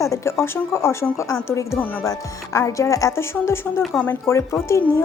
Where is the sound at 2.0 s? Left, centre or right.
Left.